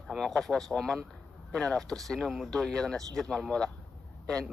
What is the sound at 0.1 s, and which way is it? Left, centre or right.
Speech, centre.